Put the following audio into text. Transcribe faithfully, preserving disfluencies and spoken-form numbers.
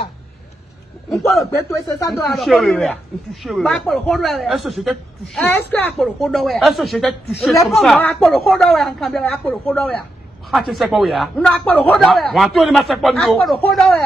N kpɔ ɖo gbe towe se sa do a ɖo xó ɖɔ wɛ a? N touché we. Ba kpɔ ɖo xó ɖɔ wɛ. Est-ce que je t'ai touché? Est-ce que a kpɔ ɖo xó ɖɔ wɛ a? Est-ce que je t'ai touché comme ça? Réponds-moi, a kpɔ ɖo xó ɖɔ wɛ a? N kanbyɔ́ we, a kpɔ ɖo xó ɖɔ wɛ a? Xa ce sɛkpɔ́ we ǎ. Un ɖɔ a kpɔ ɖo xó ɖɔ wɛ a? Wǎn towe ní ma sɛkpɔ́ mi o. A kpɔ ɖo xó ɖɔ wɛ.